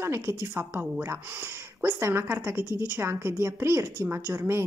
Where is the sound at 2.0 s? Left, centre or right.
Right.